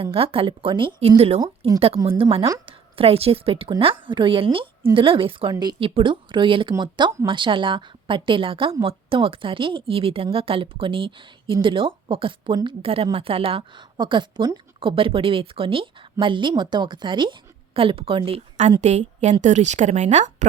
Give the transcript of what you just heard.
కలుపుకొని ఇందులో ఇంతకుముందు మనం ఫ్రై చేసి పెట్టుకున్న రొయ్యల్ని ఇందులో వేసుకోండి. ఇప్పుడు రొయ్యలకి మొత్తం మసాలా పట్టేలాగా మొత్తం ఒకసారి ఈ విధంగా కలుపుకొని ఇందులో ఒక స్పూన్ గరం మసాలా, ఒక స్పూన్ కొబ్బరి పొడి వేసుకొని మళ్ళీ మొత్తం ఒకసారి కలుపుకోండి. అంతే, ఎంతో రుచికరమైన.